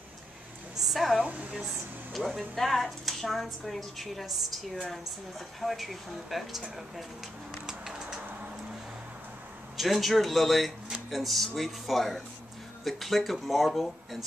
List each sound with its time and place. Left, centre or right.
0.7 s a sound: centre
1.2 s a woman's voice: right
2.1 s a woman's voice: centre
5.6 s a woman's voice: centre
7.6 s a sound: centre
9.8 s a woman's voice: centre